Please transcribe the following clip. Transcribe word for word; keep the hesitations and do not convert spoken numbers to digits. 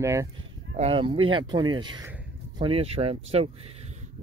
There. Um, we have plenty of plenty of shrimp. So.